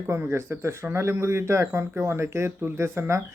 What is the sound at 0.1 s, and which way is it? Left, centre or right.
A man's voice, right.